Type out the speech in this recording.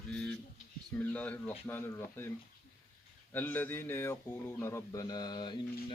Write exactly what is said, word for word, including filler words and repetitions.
Bismillahirrahmanirrahim. Ellezine yekulune Rabbena inna.